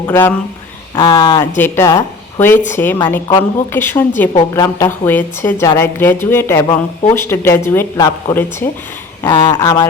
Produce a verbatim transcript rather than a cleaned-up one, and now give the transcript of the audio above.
Programme যেটা হয়েছে, মানে কনভোকেশন যে প্রোগ্রামটা হয়েছে, যারা গ্র্যাজুয়েট এবং পোস্ট গ্র্যাজুয়েট লাভ করেছে, আমার।